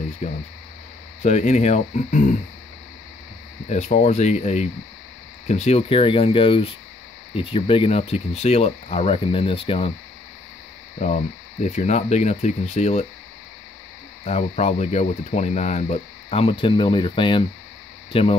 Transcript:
These guns. So anyhow, as far as a concealed carry gun goes, if you're big enough to conceal it, I recommend this gun. If you're not big enough to conceal it, I would probably go with the 29, but I'm a 10 millimeter fan. 10